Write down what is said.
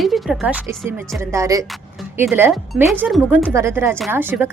We Prakash இசையமைச்சிருந்தாரு. இதுல major Mukund வரதராஜனா.